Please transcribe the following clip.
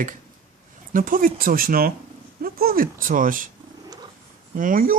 No powiedz coś, no. No powiedz coś. O.